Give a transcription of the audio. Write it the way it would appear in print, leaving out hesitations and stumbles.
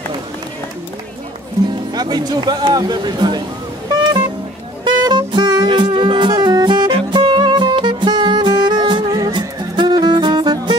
Happy Tu B'Av, everybody. Today's Tu B'Av.